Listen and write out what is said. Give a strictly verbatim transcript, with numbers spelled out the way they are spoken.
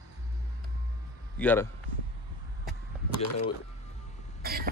You gotta. You gotta.